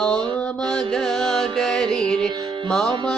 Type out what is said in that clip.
Ma ga ga ri ri ma.